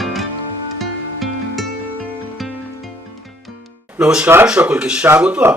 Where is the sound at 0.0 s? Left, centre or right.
Centre.